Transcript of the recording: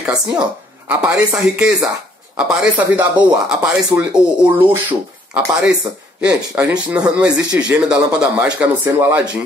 Assim, ó. Apareça a riqueza, apareça a vida boa, apareça o luxo, apareça. Gente, a gente não existe gêmeo da lâmpada mágica a não ser no Aladim.